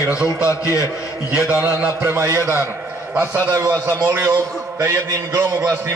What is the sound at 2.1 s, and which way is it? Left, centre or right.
Speech, right.